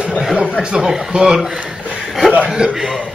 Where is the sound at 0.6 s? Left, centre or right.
Centre.